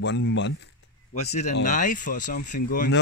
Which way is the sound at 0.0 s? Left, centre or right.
Left.